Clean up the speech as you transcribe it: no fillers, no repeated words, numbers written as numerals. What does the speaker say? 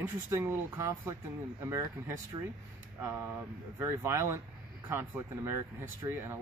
Interesting little conflict in American history, a very violent conflict in American history, and a